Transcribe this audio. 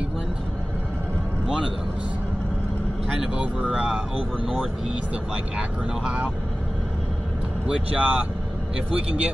Cleveland, one of those, kind of over northeast of like Akron, Ohio. Which if we can get